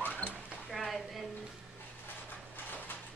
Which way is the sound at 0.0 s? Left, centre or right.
Left.